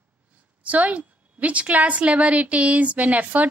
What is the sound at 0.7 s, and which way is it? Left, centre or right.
A woman's voice, right.